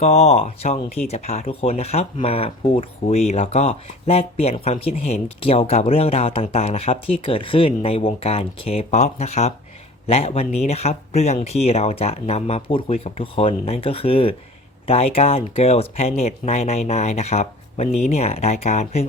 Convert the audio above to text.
ก็ช่องที่จะพาทุกคนนะครับมาพูดคุยแล้วก็แลกเปลี่ยนความคิดเห็นเกี่ยวกับเรื่องราวต่างๆนะครับ ที่เกิดขึ้นในวงการ K-POP นะครับ และวันนี้นะครับเรื่องที่เราจะนำมาพูดคุยกับทุกคนนั่นก็คือ รายการ Girls Planet 999 นะครับ วันนี้เนี่ยรายการเพิ่ง